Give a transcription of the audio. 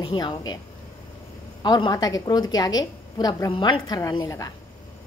नहीं आओगे। और माता के क्रोध के आगे पूरा ब्रह्मांड थर्राने लगा।